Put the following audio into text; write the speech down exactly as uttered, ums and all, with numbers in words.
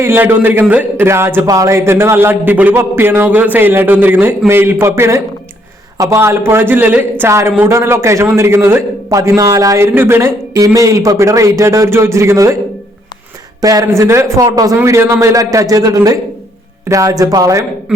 സെയിലിനായിട്ട് വന്നിരിക്കുന്നത്. രാജപാളയത്തിന്റെ നല്ല അടിപൊളി പപ്പിയാണ് നമുക്ക് സെയിലിനായിട്ട് വന്നിരിക്കുന്നത്. മെയിൽ പപ്പിയാണ്. അപ്പോൾ ആലപ്പുഴ ജില്ലയിൽ ചാരുംമൂടാണ് ലൊക്കേഷൻ വന്നിരിക്കുന്നത്. പതിനാലായിരം രൂപയാണ് ഈ മെയിൽ പപ്പിയുടെ റേറ്റ് ആയിട്ട് അവർ ചോദിച്ചിരിക്കുന്നത്. പേരൻസിന്റെ ഫോട്ടോസും വീഡിയോ നമ്മൾ ഇതിൽ അറ്റാച്ച് ചെയ്തിട്ടുണ്ട്. രാജപാളയം.